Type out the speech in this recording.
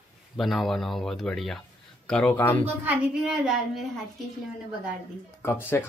बनाओ बनाओ, बहुत बढ़िया, करो काम। तुमको खानी थी ना दाल मेरे हाथ की, इसलिए मैंने बघार दी। कब से।